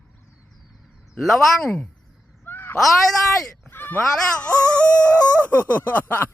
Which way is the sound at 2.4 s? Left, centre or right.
Left.